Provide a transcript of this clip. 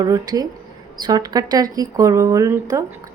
রুটি। শর্টকাটে আর কি করবো বলুন তো?